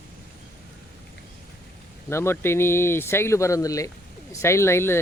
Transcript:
ನಮ್ಮೊಟ್ಟಿನಿ ಶೈಲು ಬರೋದಿಲ್ಲ, ಶೈಲ್ನ ಇಲ್ಲ.